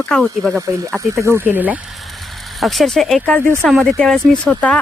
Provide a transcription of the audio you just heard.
मका होती बघा पहिली, आता इथं गहू केलेला आहे. अक्षरशः एकाच दिवसामध्ये त्यावेळेस मी स्वतः.